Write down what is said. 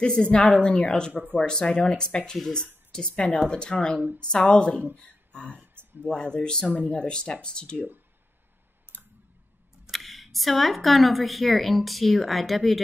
This is not a linear algebra course, so I don't expect you to spend all the time solving while there's so many other steps to do. So I've gone over here into